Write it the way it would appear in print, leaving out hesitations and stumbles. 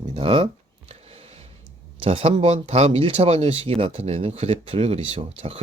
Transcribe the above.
자, 3번 다음 1차 방정식이 나타내는 그래프를 그리시오. 자,